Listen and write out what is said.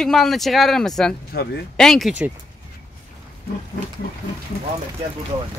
Malını çıkarır mısın? Tabii. En küçük. Muhammed gel, burada var.